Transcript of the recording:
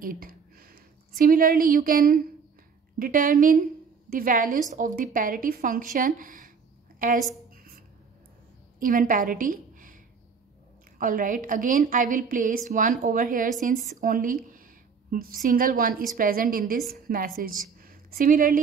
It. Similarly, you can determine the values of the parity function as even parity. Alright, again I will place 1 over here since only single one is present in this message. Similarly,